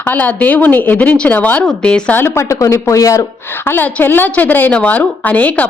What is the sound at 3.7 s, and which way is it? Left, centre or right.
A woman's voice, left.